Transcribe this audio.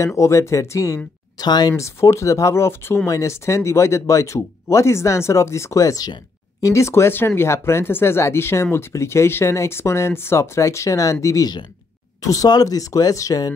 Over 13 times 4 to the power of 2 minus 10 divided by 2. What is the answer of this question? In this question we have parentheses, addition, multiplication, exponent, subtraction and division. To solve this question,